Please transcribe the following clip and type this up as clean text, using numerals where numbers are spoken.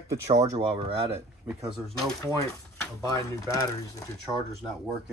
The charger while we're at it, because there's no point of buying new batteries if your charger's not working.